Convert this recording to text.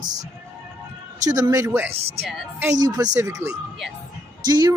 To the Midwest. Yes. And you specifically. Yes. Do you